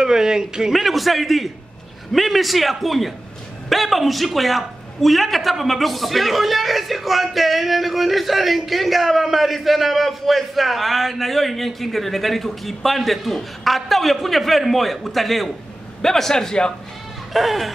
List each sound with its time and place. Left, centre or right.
0.0 s speech: centre
0.7 s a man's voice: centre
16.0 s a man's voice: centre
17.3 s bleat: centre